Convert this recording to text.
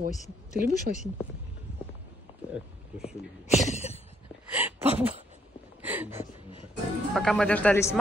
Осень. Ты любишь осень? Я все люблю. Папа. Пока мы дождались.